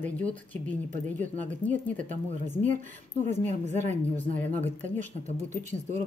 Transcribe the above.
Подойдет тебе, не подойдет. Она говорит, нет, нет, это мой размер. Ну, размер мы заранее узнали. Она говорит, конечно, это будет очень здорово.